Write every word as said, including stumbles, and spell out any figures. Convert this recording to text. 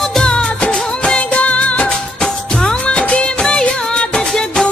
اداس ہوویں گا۔ آواں گی میں یاد جدوں۔